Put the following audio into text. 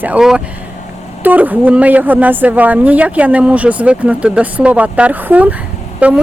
О, Тургун ми його називаємо. Ніяк я не можу звикнути до слова тархун, тому